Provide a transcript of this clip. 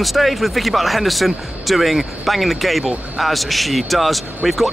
Stage with Vicky Butler-Henderson doing Banging the Gable as she does. We've got